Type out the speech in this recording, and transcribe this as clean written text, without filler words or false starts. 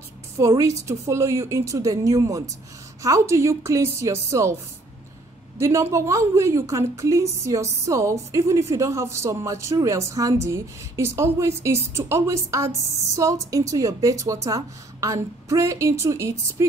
for it to follow you into the new month. How do you cleanse yourself? The number one way you can cleanse yourself, even if you don't have some materials handy, is to always add salt into your bath water and pray into it. Speak.